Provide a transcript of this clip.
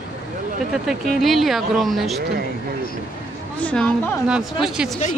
Это такие лилии огромные, что ли? Надо спуститься.